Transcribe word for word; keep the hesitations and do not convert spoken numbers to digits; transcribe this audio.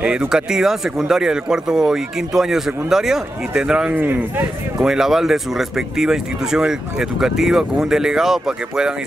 Educativa, secundaria del cuarto y quinto año de secundaria, y tendrán con el aval de su respectiva institución educativa, con un delegado para que puedan.